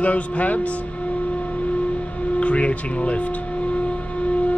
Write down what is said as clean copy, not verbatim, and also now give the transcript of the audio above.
Those pads, creating lift.